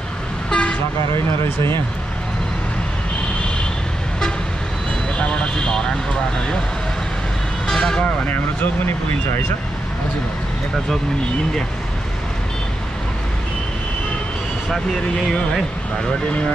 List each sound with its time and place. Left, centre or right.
0.5 s toot: centre
1.4 s speech: left
5.1 s speech: left
7.6 s vehicle: centre